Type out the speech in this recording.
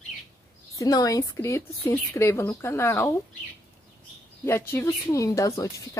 Se não é inscrito, se inscreva no canal e ative o sininho das notificações.